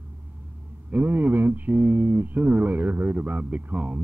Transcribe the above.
In any event, she sooner or later heard about Becalm.